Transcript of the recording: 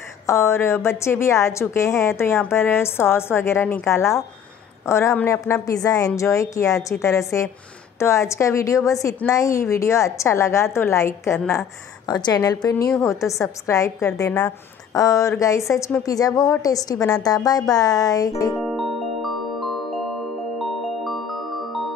और बच्चे भी आ चुके हैं, तो यहाँ पर सॉस वगैरह निकाला और हमने अपना पिज़्ज़ा एंजॉय किया अच्छी तरह से। तो आज का वीडियो बस इतना ही। वीडियो अच्छा लगा तो लाइक करना और चैनल पे न्यू हो तो सब्सक्राइब कर देना। और गाइस सच में पिज़्ज़ा बहुत टेस्टी बना था। Bye bye.